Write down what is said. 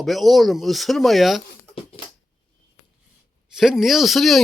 Be oğlum ısırma ya. Sen niye ısırıyorsun?